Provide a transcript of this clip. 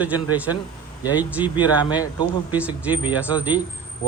Generation, 8 GB RAM, 256 GB SSD.